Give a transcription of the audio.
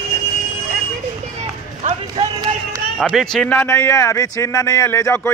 अभी छीनना नहीं है, अभी छीनना नहीं है, ले जाओ कोई।